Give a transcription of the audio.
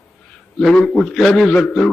लेकिन कुछ कह नहीं सकते।